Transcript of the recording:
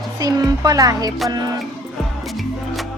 Simple आहे पण.